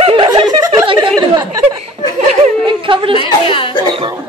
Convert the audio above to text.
He covered his face.